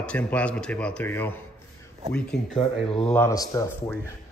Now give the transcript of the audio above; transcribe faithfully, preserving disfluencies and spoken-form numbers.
ten plasma tape out there, y'all. We can cut a lot of stuff for you.